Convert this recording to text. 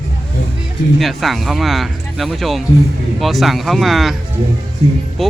เนี่ยสั่งเข้ามานะผู้ชม พอสั่งเข้ามา ปุ๊บ